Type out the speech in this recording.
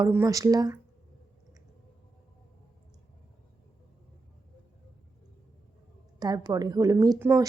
গরম মশলা, তারপরে হলো মিট মশলা।